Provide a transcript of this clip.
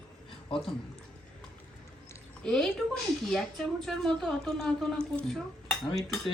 অত না। এইটুকুনি কি এক চামচের মতো, অত না অত না করছো? আমি একটু।